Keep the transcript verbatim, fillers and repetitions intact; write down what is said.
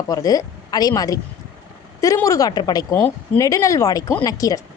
போகிறது. அதே மாதிரி திருமுருகாற்றுப்படைக்கும் நெடுநல்வாடைக்கும் நக்கீரர்.